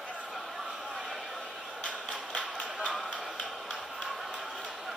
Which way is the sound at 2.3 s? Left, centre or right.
Centre.